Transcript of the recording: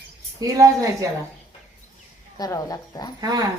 इलाज नाही त्याला. करावं लागतं हा. हा.